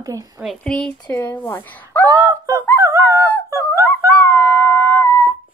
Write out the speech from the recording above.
Okay. Right, 3, 2, 1.